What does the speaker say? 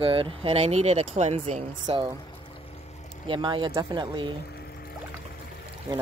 Good. And I needed a cleansing, so Yemaya definitely, you